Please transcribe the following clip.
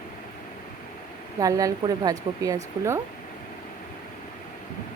লাল লাল করে ভাজবো পেঁয়াজগুলো।